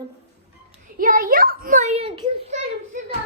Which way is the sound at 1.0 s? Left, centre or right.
Right.